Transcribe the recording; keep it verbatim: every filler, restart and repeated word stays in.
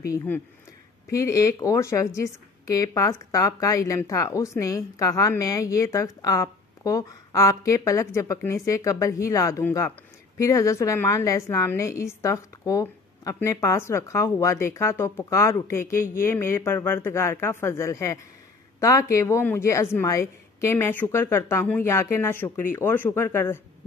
भी हूँ। फिर एक और शख्स जिसके पास किताब का इल्म था, उसने कहा, मैं ये तख्त आपको आपके पलक झपकने से कबल ही ला दूंगा। फिर हज़रत सुलेमान अलैहिस्सलाम ने इस तख्त को अपने पास रखा हुआ देखा तो पुकार उठे कि ये मेरे परवरदिगार का फ़ज़ल है, ताकि वो मुझे आज़माए कि मैं शुक्र करता हूँ या कि ना शुक्री, और शुक्र कर।